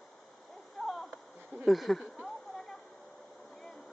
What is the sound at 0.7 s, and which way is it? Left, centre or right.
Splash, centre.